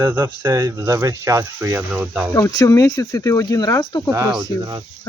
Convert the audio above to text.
Це за все, за весь час, що я не віддав. А в цьому місяці ти один раз тільки просив? Да, Один раз.